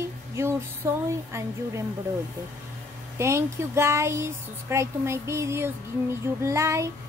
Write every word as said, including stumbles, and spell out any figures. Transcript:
Your sewing and your embroidery. Thank you guys. Subscribe to my videos, give me your like.